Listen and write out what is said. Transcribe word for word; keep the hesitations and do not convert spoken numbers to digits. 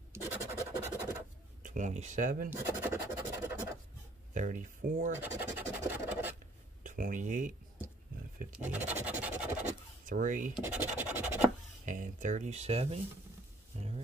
twenty-seven, thirty-four, twenty-eight, fifty-eight, three, and thirty-seven. All right.